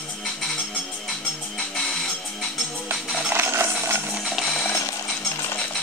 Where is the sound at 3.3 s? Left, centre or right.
Right.